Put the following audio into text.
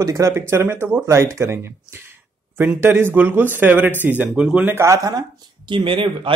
दिख रहा है पिक्चर में, तो वो राइट करेंगे। Winter is Gulgul's favourite season. Gulgul ने कहा था ना कि मेरे